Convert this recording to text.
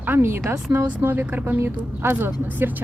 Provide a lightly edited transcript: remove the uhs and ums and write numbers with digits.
Амідас на основі карбаміду, азотно-сірчаний.